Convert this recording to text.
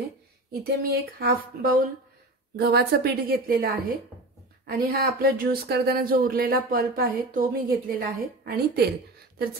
इथे मी एक half bowl गव्हाचं पीठ घेतलेलं आहे आणि हा आपला ज्यूस करताना जो उरलेला पल्प आहे तो मी घेतलेला आहे आणि तेल. तर.